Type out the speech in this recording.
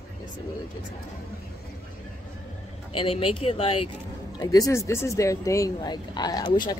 It's a really good time. And they make it like this is their thing. Like I wish I could.